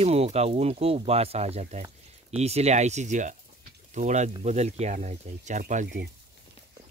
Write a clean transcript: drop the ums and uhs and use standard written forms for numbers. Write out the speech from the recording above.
मुंह का उनको बास आ जाता है, इसलिए ऐसी थोड़ा बदल के आना चाहिए 4-5 दिन।